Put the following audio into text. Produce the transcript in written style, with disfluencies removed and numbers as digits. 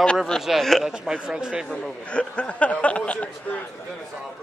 River's Edge. That's my friend's favorite movie. What was your experience with Dennis Hopper?